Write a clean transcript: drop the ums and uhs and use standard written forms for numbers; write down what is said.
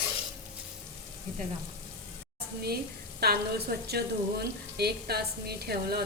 इथे दाखव. मी तांदूळ स्वच्छ धुवून 1 तास मी ठेवला.